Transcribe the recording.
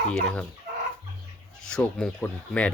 นะครับ โชคมงคลแม่